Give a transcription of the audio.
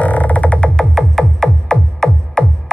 (no speech)